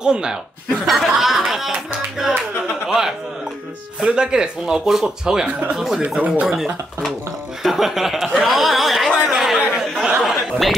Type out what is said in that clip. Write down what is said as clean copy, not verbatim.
怒んなよ。おい、それだけでそんな怒ることちゃうやん。そうです、本当に。おいおいおい。